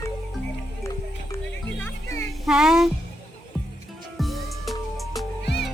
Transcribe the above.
হ্যাঁ।